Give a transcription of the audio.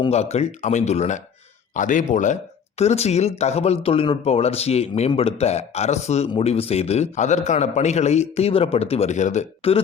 பூங்காக்கள் அமைந்துள்ளன. அதேபோல திருச்சியில் தகவல் தொழில்நுட்ப வளர்ச்சியை மேம்படுத்த அரசு முடிவு செய்து அதற்கான பணிகளை தீவிரப்படுத்தி வருகிறது.